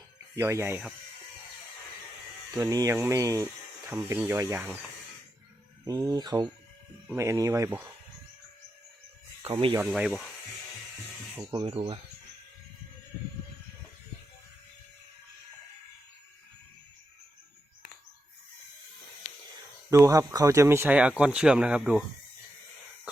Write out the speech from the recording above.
ยอใหญ่ครับ ตัวนี้ยังไม่ทำเป็นยอยาง นี่เขาไม่อันนี้ไว้บ่ เขาไม่หย่อนไว้บ่ ผมก็ไม่รู้ว่า ดูครับเขาจะไม่ใช้อาร์กอนเชื่อมนะครับดู